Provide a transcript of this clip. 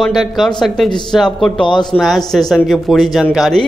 Contact कर सकते हैं, जिससे आपको toss, match, session की पूरी जानकारी।